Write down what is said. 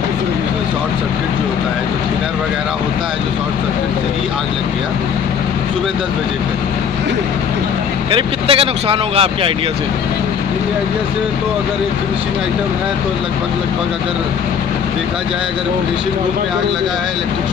Short circuit जो होता है, जो थिनर वगैरह होता है, जो शॉर्ट सर्किट से ही आग लग गया सुबह 10 बजे करीब। करीब कितने का नुकसान होगा आपके आइडिया से? मेरे आइडिया से तो अगर एक फिनिशिंग आइटम है तो लगभग अगर देखा जाए, अगर फिनिशिंग रूम में आग लगा है, इलेक्ट्रिक।